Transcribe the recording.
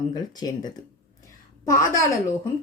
சேர்ந்தது. பாதாள லோகம்.